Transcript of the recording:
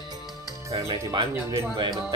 Hàng này thì bán nguyên zin về mình.